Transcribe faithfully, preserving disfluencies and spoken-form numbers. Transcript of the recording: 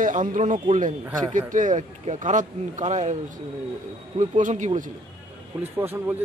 আন্দোলনও করলেন, সেক্ষেত্রে কারা কারা পুলিশ প্রশাসন কি বলেছিল? পুলিশ প্রশাসন বলছে।